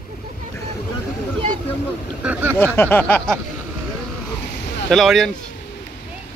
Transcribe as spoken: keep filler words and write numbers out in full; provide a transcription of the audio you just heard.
चलो ऑडियंस।